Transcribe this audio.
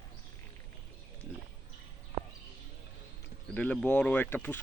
এটা হলো বড় একটা।